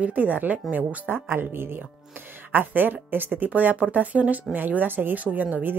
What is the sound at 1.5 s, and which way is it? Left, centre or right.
Speech, right.